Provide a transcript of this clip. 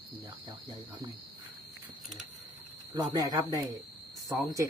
เดี๋ยวอีกรอบหนึ่ง รอบแรกครับได้ 27